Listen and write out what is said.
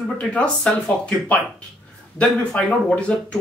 Will be treated as self-occupied. Then we find out what is the